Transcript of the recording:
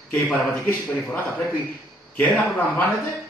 Και η παραβατική συμπεριφορά θα πρέπει και να προλαμβάνεται.